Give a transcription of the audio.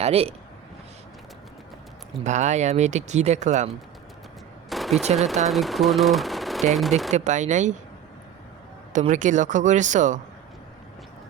আরে ভাই, আমি এটা কি দেখলাম? পিছনে তো আমি কোনো ট্যাঙ্ক দেখতে পাই নাই। তোমরা কি লক্ষ্য করেছো?